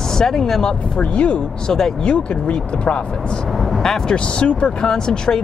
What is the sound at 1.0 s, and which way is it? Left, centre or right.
Speech, left.